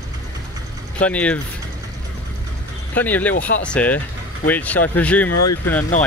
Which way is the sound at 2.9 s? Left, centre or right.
Centre.